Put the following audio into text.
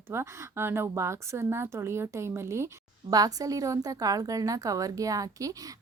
ಅಥವಾ ನಾವು ಬಾಕ್ಸನ್ನು ತೊಳೆಯೋ ಟೈಮಲ್ಲಿ ಬಾಕ್ಸಲ್ಲಿರುವಂಥ ಕಾಳುಗಳನ್ನ ಕವರ್ಗೆ ಹಾಕಿ.